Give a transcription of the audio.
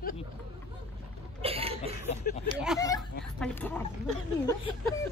Balik lagi.